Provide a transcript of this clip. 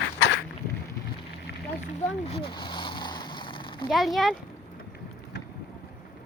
Ben şuradan gidiyorum. Gel gel.